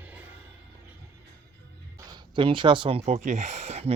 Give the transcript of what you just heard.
Тим часом, поки